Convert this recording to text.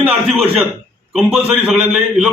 आर्थिक वर्षात कंपल्सरी सगळ्यांना.